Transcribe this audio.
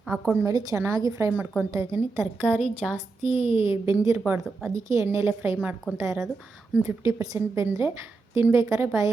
ಹಾಕ್ಕೊಂಡ್ಮೇಲೆ ಚೆನ್ನಾಗಿ ಫ್ರೈ ಮಾಡ್ಕೊತಾ ಇದ್ದೀನಿ. ತರಕಾರಿ ಜಾಸ್ತಿ ಬೆಂದಿರಬಾರ್ದು, ಅದಕ್ಕೆ ಎಣ್ಣೆಯಲ್ಲೇ ಫ್ರೈ ಮಾಡ್ಕೊತಾ ಇರೋದು. ಒಂದು 50% ಬೆಂದರೆ ತಿನ್ಬೇಕಾದ್ರೆ ಬಾಯಲ್ಲಿ.